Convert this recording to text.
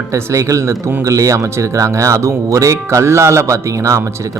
சிலைகள் இந்த தூண்கள்லேயே அமைச்சிருக்கிறாங்க. அதுவும் ஒரே கல்லால் பார்த்தீங்கன்னா அமைச்சிருக்கிறாங்க.